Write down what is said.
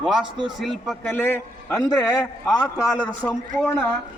ವಾಸ್ತು ಶಿಲ್ಪಕಲೆ ಅಂದರೆ ಆ ಕಾಲದ ಸಂಪೂರ್ಣ.